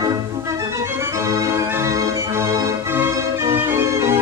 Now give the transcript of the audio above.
(no speech)